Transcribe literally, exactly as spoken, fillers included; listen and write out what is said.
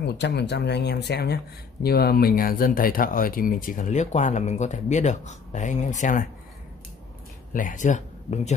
một trăm phần trăm cho anh em xem nhé. Như mình là dân thầy thợ rồi thì mình chỉ cần liếc qua là mình có thể biết được. Đấy, anh em xem này, lẻ chưa, đúng chưa?